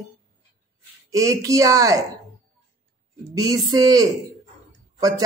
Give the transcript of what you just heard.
ए की आय बी से 50।